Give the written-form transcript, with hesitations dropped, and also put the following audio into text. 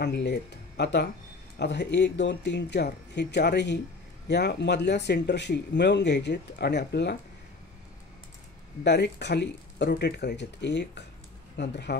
आणलेले आहेत. आता हे 1 2 3 4 हे चारही या मधल्या सेंटरशी मिळवून घ्यायचेत आणि आपल्याला डायरेक्ट खाली रोटेट करायचेत. एक, नंतर हा.